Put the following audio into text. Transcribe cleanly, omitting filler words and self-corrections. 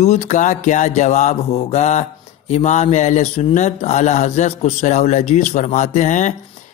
का क्या जवाब होगा? इमाम अहले सुन्नत आला हज़रत क़ुद्दसुल अज़ीज़ फरमाते हैं।